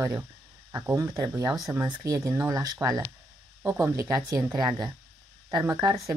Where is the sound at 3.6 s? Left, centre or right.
Right.